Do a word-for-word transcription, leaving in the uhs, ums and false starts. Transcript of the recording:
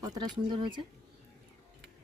কতটা সুন্দর হয়েছে।